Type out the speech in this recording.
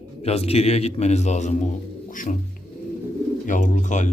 Biraz geriye gitmeniz lazım bu kuşun yavruluk haline.